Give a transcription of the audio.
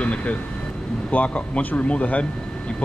In the kit. Block, once you remove the head, you put